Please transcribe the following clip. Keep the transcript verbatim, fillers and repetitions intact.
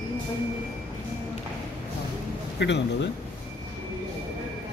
കിട്ടുന്നുണ്ടോ അത്?